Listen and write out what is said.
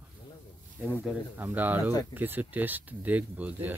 আমরা আরো কিছু টেস্ট দেখব যে।